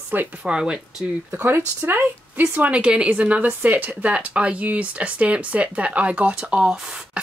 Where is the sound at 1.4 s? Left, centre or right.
Right.